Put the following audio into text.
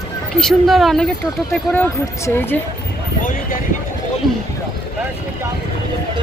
কি সুন্দর অনেকে টোটোতে করেও ঘুরছে, এই যে।